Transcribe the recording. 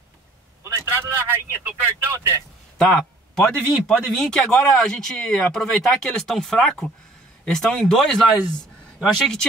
Tô na Estrada da Rainha, tô pertão até. Tá, pode vir que agora a gente aproveitar que eles estão fracos. Eles estão em dois lá. Eu achei que tinha.